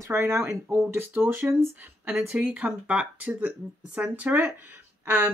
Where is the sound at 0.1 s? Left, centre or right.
Right.